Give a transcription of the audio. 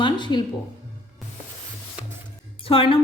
শিল্প। 6 নম্বর।